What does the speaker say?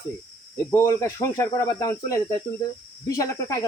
এই বউলকা সংসার করাবার দাম চলে যেতে, তুমি তো বিশাল একটা কায়দা।